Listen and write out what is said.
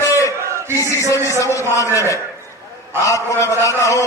किसी से भी सबूत मांगने में। आपको मैं बताता हूं।